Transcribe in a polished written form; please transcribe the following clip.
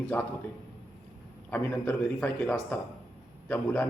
जात होते. आम्ही नंतर व्हेरीफाय केला असता त्या मुलांनी.